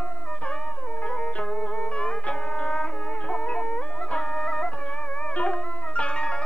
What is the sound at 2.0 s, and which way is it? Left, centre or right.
Music, left.